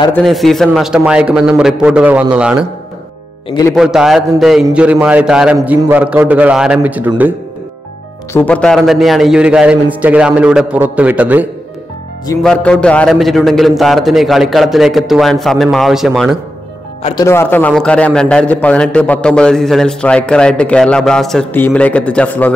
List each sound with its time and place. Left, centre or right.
0.1 s a man's voice: centre
3.4 s speech: centre
3.7 s a man's voice: centre
8.3 s a man's voice: centre
12.4 s a man's voice: centre
17.0 s a man's voice: centre